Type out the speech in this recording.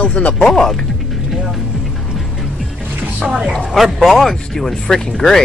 In the bog. Yeah. Our bog's doing freaking great.